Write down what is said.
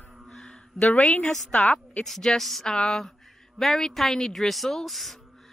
The rain has stopped. It's just very tiny drizzles.